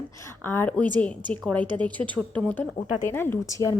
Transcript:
আর ওই যে যে কড়াইটা দেখছো ছোট্ট মতন, ওটাতে না লুচি আর